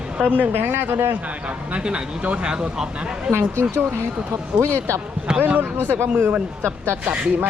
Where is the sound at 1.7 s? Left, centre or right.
Right.